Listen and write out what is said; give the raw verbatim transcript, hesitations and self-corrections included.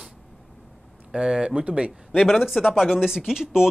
É, muito bem. Lembrando que você está pagando nesse kit todo.